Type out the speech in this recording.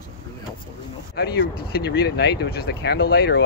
Really helpful right now. Can you read at night? Do it just a candlelight or what?